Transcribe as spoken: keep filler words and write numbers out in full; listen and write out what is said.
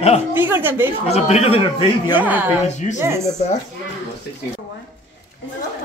Bigger than baby. Was it bigger than a baby? I don't know if babies use Yes. it. Back.